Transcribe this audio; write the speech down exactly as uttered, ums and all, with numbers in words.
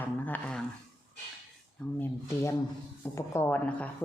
างนะคะ อ่าง น้องแหม่มเตรียมอุปกรณ์นะคะ